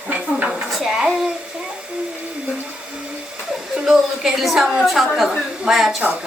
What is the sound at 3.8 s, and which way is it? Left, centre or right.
A woman's voice, centre.